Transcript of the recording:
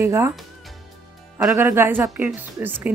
और अगर गाइस आपकी स्किन।